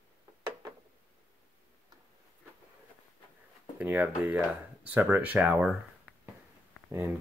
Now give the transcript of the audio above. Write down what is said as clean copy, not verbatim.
Then you have the separate shower and